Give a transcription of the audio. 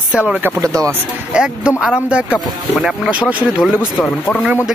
স্যালোয়ারের কাপড়টা দেওয়া আছে, একদম আরামদায়ক কাপড়, মানে আপনারা সরাসরি ধরলে বুঝতে পারবেন কটনের মধ্যে।